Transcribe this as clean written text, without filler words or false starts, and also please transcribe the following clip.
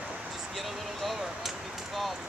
Just get a little lower underneath the ball.